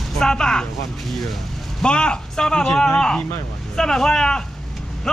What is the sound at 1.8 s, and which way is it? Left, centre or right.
Speech, left.